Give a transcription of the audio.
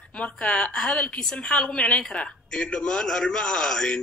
Marka hadalkiisa maxaa lagu micnayn karaa? Dhammaan arrimaha.